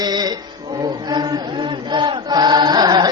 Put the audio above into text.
உகந்த.